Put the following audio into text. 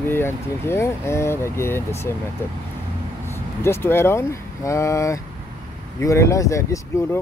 Way until here, and again the same method. Just to add on, you realize that this blue rope